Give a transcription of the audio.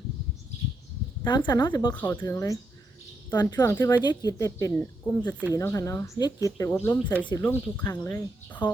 ทางสันเฮาสิบ่เข้าถึงเลย ตอนช่วงที่ว่ายายจิตได้เป็นกลุ่มสตรีเนาะค่ะเนาะยายจิตไปอบรมใส่สิลงทุกครั้งเลยเพราะ